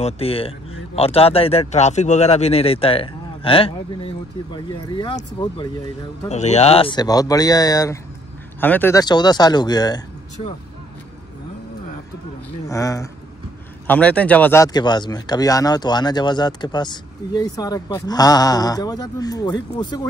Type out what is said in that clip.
होती है और ज़्यादा इधर ट्रैफिक वगैरह भी नहीं रहता है। हैं? भी नहीं होती, बढ़िया। रियाद से बहुत बढ़िया है इधर, उधर रियाद से बहुत बढ़िया है यार। हमें तो इधर 14 साल हो गया है। अच्छा, हाँ, आप तो पुराने हो। हाँ, हम रहते हैं जवाज़ात के पास में, कभी आना हो तो आना जवाज़ात के पास। तो यही सारा के पास में? हाँ। जवाज़ात में वही उससे।